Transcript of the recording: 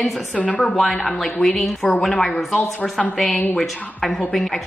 So number one, I'm like waiting for one of my results for something, which I'm hoping I